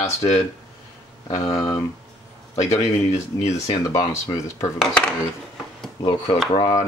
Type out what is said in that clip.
Like, don't even need to sand the bottom smooth. It's perfectly smooth. Little acrylic rod.